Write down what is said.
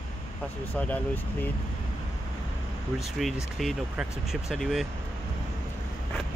Passenger side alloy is clean. Windscreen is clean, no cracks or chips anywhere.